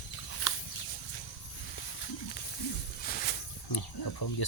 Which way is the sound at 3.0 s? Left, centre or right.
Centre.